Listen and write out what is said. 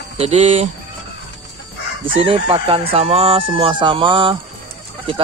Jadi di sini pakan sama, semua sama. Kita